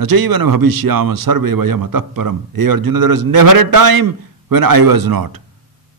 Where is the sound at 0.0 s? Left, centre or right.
Right.